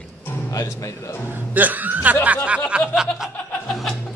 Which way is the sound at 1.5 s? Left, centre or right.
Right.